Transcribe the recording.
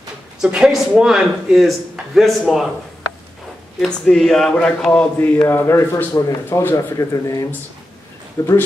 So case one is this model. It's the what I called the very first one there. I told you I forget their names. The Bruce